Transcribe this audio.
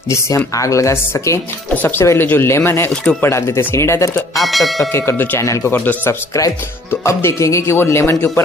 जिससे हम आग लगा सकें। तो सबसे पहले जो लेमन है उसके ऊपर डाल देते हैं सैनिटाइजर। तो आप तब तक के कर दो चैनल को कर दो सब्सक्राइब। तो अब देखेंगे कि वो लेमन के ऊपर।